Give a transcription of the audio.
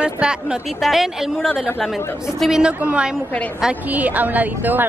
Nuestra notita en el Muro de los Lamentos. Estoy viendo cómo hay mujeres aquí a un ladito.